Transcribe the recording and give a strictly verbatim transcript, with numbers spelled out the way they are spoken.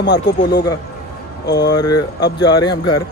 Marco Polo का, और अब जा रहे हैं हम घर।